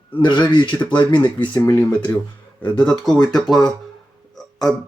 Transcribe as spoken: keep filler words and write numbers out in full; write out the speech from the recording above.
Нержавіючий теплообмінник вісім міліметрів, додатковий тепло.